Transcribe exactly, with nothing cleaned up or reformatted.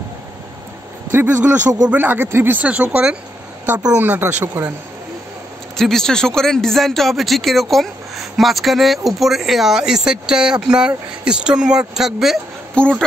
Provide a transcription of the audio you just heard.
Three পিসগুলো show করবেন, আগে থ্রি পিসটা শো করেন, তারপর ওড়নাটা শো করেন। থ্রি পিসটা শো করেন। ডিজাইনটা হবে ঠিক এরকম, মাঝখানে উপরে এই সাইডটায় আপনার স্টোন ওয়ার্ক থাকবে পুরোটা।